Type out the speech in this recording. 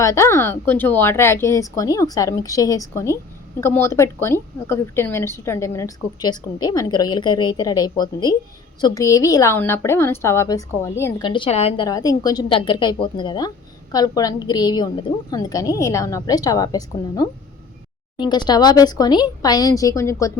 తర్వాత కొంచెం water add చేసేసుకొని ఒకసారి మిక్స్ చేసేసుకొని ఇంకా మూత పెట్టుకొని ఒక 15 minutes 20 minutes cook చేసుకుంటే మనకి రొయ్యల కర్రీ అయితే రెడీ అయిపోతుంది. సో గ్రేవీ ఇలా ఉన్నప్పుడే మనం స్టవ్ ఆపేసుకోవాలి, ఎందుకంటే చల్లారిన తర్వాత ఇంకొంచెం దగ్గరికి అయిపోతుంది కదా, కలుపుకోవడానికి గ్రేవీ ఉండదు. అందుకని ఇలా ఉన్నప్పుడే స్టవ్ ఆపేసుకున్నాను. ఇంకా స్టవ్ ఆపేసుకొని పైనుంచి కొంచెం కొత్తిమీర.